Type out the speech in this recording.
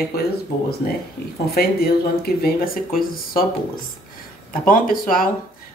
Coisas boas, né? E com fé em Deus, o ano que vem vai ser coisas só boas. Tá bom, pessoal?